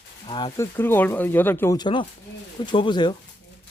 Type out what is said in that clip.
아, 그리고 얼마, 8개 5,000원? 그거 줘보세요.